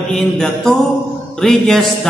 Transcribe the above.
In the two ridges.